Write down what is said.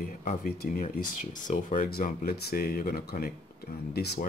have it in your history. So for example, let's say you're going to connect on this